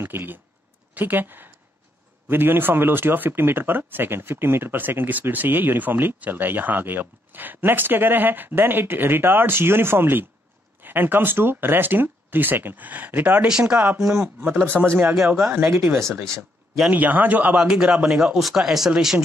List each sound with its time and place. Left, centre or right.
0.0 s a man's voice: right
13.5 s a man's voice: centre
14.1 s a man's voice: right
15.0 s a man's voice: centre
16.9 s a man's voice: right; by 19.1 s centre